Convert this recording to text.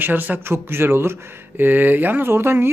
Başarırsak çok güzel olur. Yalnız oradan niye